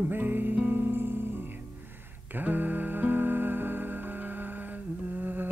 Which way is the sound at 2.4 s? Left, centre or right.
Right.